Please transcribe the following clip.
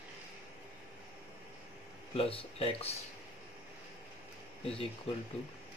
Plus x is equal to.